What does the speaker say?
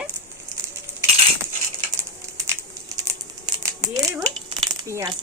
দিয়ে দেবো পেঁয়াজ।